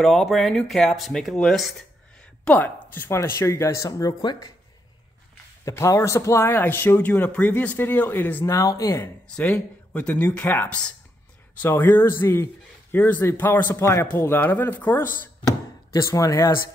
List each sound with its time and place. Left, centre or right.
0.0 s speech: centre
2.4 s a woman's voice: left
3.2 s speech: left
4.2 s speech: left
5.7 s speech: left
8.5 s speech: left
9.9 s speech: left
12.9 s speech: left
15.9 s speech: left